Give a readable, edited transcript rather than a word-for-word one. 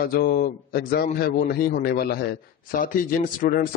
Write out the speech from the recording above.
जो एग्ज़ाम है वो नहीं होने वाला है। साथ ही जिन स्टूडेंट्स